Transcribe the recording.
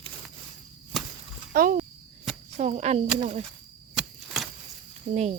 เอ้า สองอันพี่น้องเอ้ย นี่